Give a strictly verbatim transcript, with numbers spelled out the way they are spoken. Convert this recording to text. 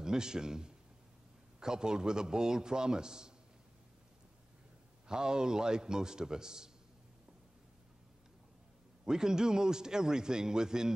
Admission coupled with a bold promise. How like most of us. We can do most everything with.